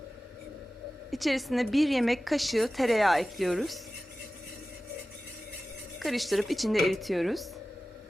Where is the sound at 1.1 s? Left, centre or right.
Centre.